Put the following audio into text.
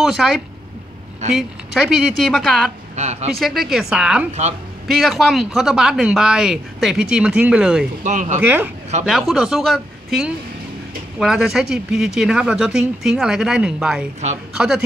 ใช้ PGG มากาด ครับ พี่เช็คได้เกรด3 ครับ พี่ก็คว่ำ counter blast หนึ่งใบเตะ PG มันทิ้งไปเลย ถูกต้องครับ โอเค ครับ แล้วคู่ต่อสู้ก็ทิ้ง เวลาจะใช้ PGG นะครับ เราจะทิ้งอะไรก็ได้หนึ่งใบ ครับ เขาจะ